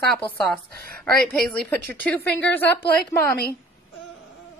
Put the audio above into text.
Applesauce. All right, Paisley, put your two fingers up like mommy.